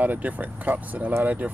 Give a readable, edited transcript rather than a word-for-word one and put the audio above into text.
Of different cups and a lot of different.